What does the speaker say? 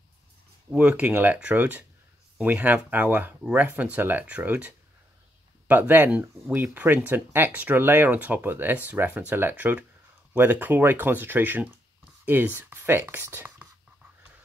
Working electrode, and we have our reference electrode, but then we print an extra layer on top of this reference electrode where the chloride concentration is fixed.